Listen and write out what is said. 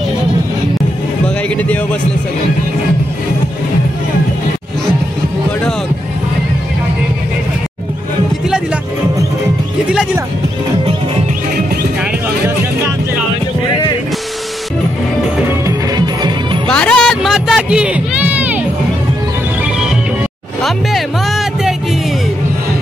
बघा इकडे देव बसले सगळे. कडक. कितीला दिला? कितीला दिला? भारत माता की, अंबे माते की.